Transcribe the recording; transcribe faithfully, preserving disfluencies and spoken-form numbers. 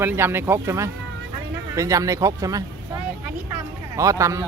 เป็นยำในครกใช่ไหม อะไรนะคะ เป็นยำในครกใช่ไหม ใช่ อันนี้ตำค่ะ อ๋อตำ